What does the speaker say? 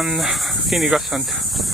On kinni kasvanud.